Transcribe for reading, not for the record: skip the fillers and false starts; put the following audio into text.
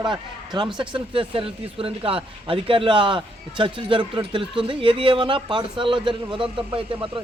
క్రమశిక్షణ చర్యలు తీసుకునేందుకు అధికారులు చర్చలు జరుపుతున్నట్టు తెలుస్తుంది. ఏది ఏమైనా పాఠశాలలో జరిగిన ఉదంతంపై అయితే మాత్రం.